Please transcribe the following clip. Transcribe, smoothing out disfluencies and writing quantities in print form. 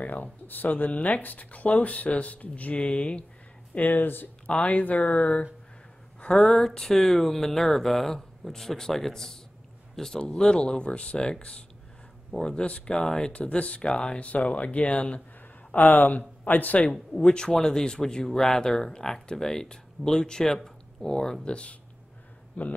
So the next closest G is either her to Minerva, which looks like it's just a little over 6, or this guy to this guy. So again, I'd say which one of these would you rather activate, blue chip or this?